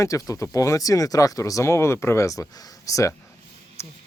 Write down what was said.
Тобто повноцінний трактор замовили, привезли. Все.